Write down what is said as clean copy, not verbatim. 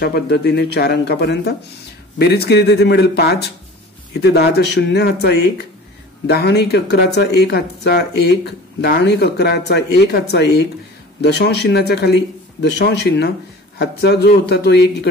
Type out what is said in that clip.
पद्धतीने 4 अंकापर्यंत बेरीज केली तर इथे मिळेल 5, इथे 10चा 0 हातचा 1, 10 आणि 1 11चा 1 हातचा 1, 10 आणि 1 11चा 1 हातचा 1, दशांश चिन्हाच्या खाली दशांश चिन्ह, हातचा जो होता तो 1 इकडे.